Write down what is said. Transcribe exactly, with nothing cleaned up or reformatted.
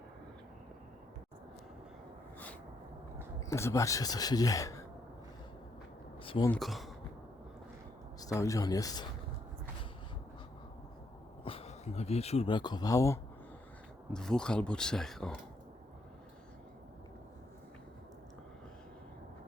Zobaczcie, co się dzieje. Słonko. Stał, gdzie on jest? Na wieczór brakowało dwóch albo trzech. O.